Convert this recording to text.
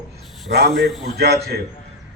રામ એક ઉર્જા છે.